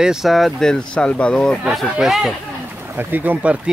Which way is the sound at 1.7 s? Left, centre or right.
Centre.